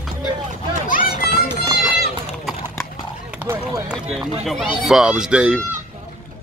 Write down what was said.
Father's Day.